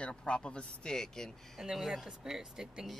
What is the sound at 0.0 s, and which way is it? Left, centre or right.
Speech, left.